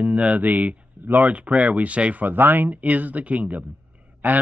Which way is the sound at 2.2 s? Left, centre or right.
Right.